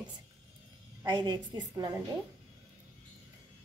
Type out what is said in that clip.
5 eggs తీసుకున్నానండి.